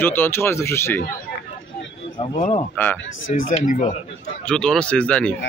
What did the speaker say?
Cotan çi xwest difroşî? Evana? Ha. 13 nîva. Cotana 13 nîv.